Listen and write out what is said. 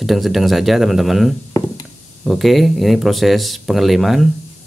Sedang-sedang saja teman-teman. Oke, ini proses pengeleman.